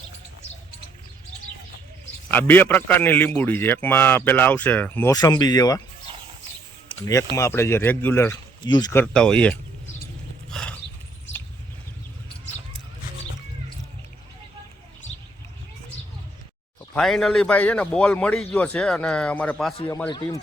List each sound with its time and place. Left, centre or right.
2.3 s a man's voice: centre
6.8 s a sound: centre
7.3 s a man's voice: centre
10.5 s a sound: centre
16.9 s a man's voice: centre
19.7 s a man's voice: centre